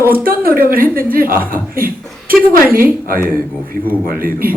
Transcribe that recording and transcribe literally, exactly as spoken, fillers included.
어떤 노력을 했는지 아, 피부 관리. 아 예, 뭐 피부 관리도.